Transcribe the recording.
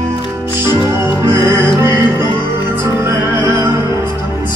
So many words left.